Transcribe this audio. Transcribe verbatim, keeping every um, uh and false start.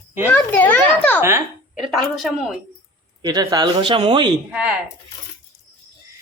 হ্যাঁ। দেবে না তো। হ্যাঁ, এটা তাল ঘষা মই। এটা তাল ঘষা মই। হ্যাঁ।